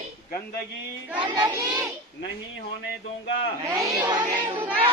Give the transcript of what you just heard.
गंदगी नहीं होने दूंगा।